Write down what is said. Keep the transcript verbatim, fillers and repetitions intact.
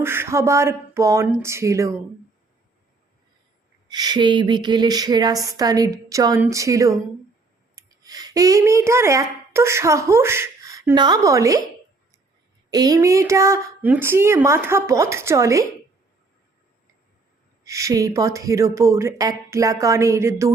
হবার পণ ছিল। সেই বিকেলে সে রাস্তা নির্জন ছিল। এই মেয়েটার এত সাহস না বলে, এই মেয়েটা উঁচিয়ে মাথা পথ চলে। সেই পথের ওপর একলা কানের।